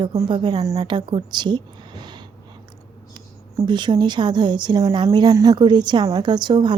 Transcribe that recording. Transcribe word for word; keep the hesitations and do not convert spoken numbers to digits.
এরকমভাবে রান্নাটা করছি। ভীষণই স্বাদ হয়েছিল, মানে আমি রান্না করেছি, আমার কাছেও ভালো।